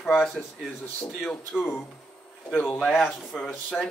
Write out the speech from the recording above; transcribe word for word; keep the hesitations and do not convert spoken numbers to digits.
Process is a steel tube that'll last for a century.